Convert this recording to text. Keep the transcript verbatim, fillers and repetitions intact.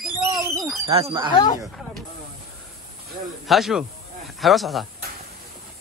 Taas ma aha niyo. Haashimo, xagee socotaa?